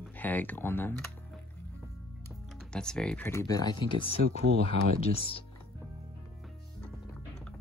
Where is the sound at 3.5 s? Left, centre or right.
Left.